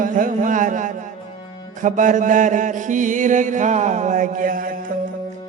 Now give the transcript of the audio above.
મારા, ખબરદાર ખીર ખાવા ગયા તો.